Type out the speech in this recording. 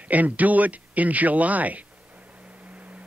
And do it in July.